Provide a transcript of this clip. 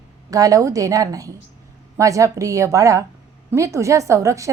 घालवू देणार नाही. माझ्या प्रिय बाळा, मी तुझ्या संरक्षण.